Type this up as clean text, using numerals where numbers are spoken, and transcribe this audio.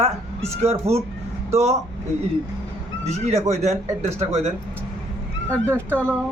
Square foot. তো ইটা কই দেন, অ্যাড্রেসটা কই দেন। অ্যাড্রেসটা হলো।